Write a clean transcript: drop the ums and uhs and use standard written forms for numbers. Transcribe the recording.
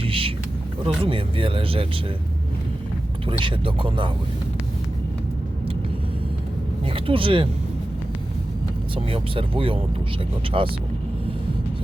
Dziś rozumiem wiele rzeczy, które się dokonały. Niektórzy, co mnie obserwują od dłuższego czasu,